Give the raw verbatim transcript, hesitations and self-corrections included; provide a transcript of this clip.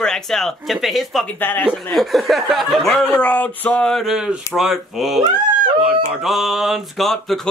X L to fit his fucking fat ass in there. The weather outside is frightful, but Vardon's got the